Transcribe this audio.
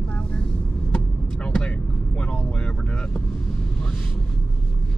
Louder. I don't think it went all the way over, did it? Partially.